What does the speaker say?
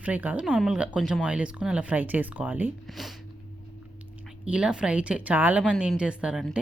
Fry కాదు, నార్మల్గా కొంచెం ఆయిల్ వేసుకొని అలా ఫ్రై చేసుకోవాలి. ఇలా ఫ్రై చాలామంది ఏం చేస్తారంటే.